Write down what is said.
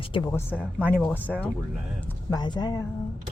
맛있게 먹었어요. 많이 먹었어요. 또 몰라요. 맞아요.